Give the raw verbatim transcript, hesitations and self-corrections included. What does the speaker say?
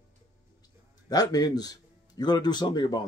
That means you got to do something about